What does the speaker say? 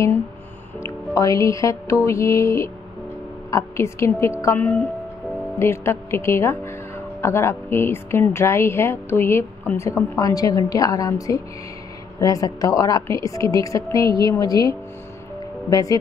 Skin oily है तो ये आपकी स्किन पे कम देर तक टिकेगा। अगर आपकी स्किन ड्राई है तो ये कम से कम 5-6 घंटे आराम से रह सकता है। और आपने इसकी देख सकते हैं, ये मुझे वैसे।